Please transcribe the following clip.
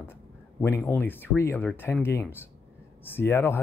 Winning only 3 of their 10 games. Seattle has